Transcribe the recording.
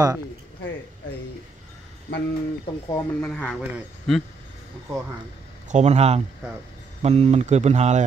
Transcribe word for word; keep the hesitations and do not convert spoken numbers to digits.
แค่ไอ้มันตรงคอมันมันห่างไปหน่อย หืม ตรงคอห่าง คอมันห่าง ครับ มันมันเกิดปัญหาอะไร